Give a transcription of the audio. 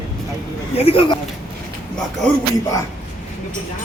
எதுக்கு கவுரு பிடிப்பா.